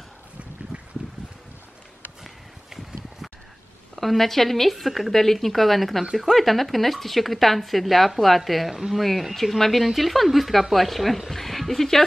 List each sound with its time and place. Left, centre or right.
0.7 s a sound: right
2.2 s walk: centre
3.9 s speech: centre